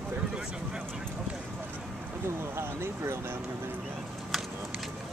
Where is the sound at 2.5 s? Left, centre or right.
Right.